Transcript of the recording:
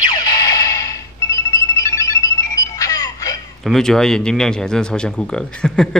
有没有觉得他眼睛亮起来真的超像酷哥的？